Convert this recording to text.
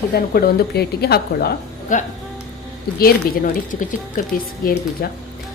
ಇದನ್ನು ಕೂಡ ಒಂದು ಪ್ಲೇಟಿಗೆ ಹಾಕ್ಕೊಳ್ಳುವ. ಗೇರು ಬೀಜ ನೋಡಿ, ಚಿಕ್ಕ ಚಿಕ್ಕ ಪೀಸ್ ಗೇರು ಬೀಜ.